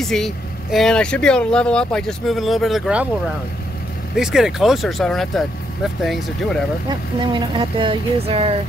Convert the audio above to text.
Easy, and I should be able to level up by just moving a little bit of the gravel around. At least get it closer so I don't have to lift things or do whatever. Yep, and then we don't have to use our